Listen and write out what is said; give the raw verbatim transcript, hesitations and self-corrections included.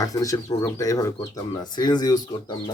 Vaccination প্রোগ্রামটা এভাবে করতাম না, সিরিঞ্জ ইউজ করতাম না।